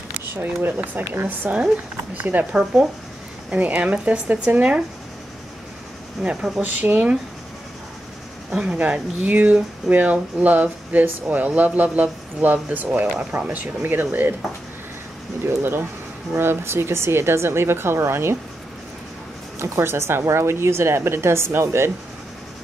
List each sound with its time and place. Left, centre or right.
0.4 s speech: right
2.5 s speech: centre
6.2 s speech: centre
6.6 s speech: right
8.5 s speech: centre; by 14.3 s right
15.4 s speech: right
19.6 s speech: right